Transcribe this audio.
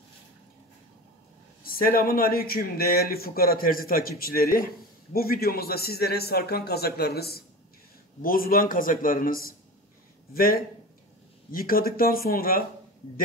Selamun aleyküm değerli Fukara Terzi takipçileri. Bu videomuzda sizlere sarkan kazaklarınız, bozulan kazaklarınız ve yıkadıktan sonra